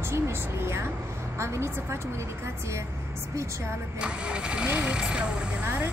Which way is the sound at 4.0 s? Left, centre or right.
Centre.